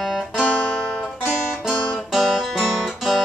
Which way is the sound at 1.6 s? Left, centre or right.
Centre.